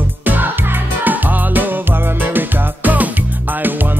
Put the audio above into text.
All over America, come. I want.